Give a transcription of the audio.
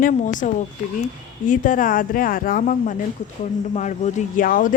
ಮೋಸ ಹೋಗ್ತೀವಿ. ಈ ಥರ ಆದರೆ ಆರಾಮಾಗಿ ಮನೇಲಿ ಕುತ್ಕೊಂಡು ಮಾಡ್ಬೋದು. ಯಾವುದೇ.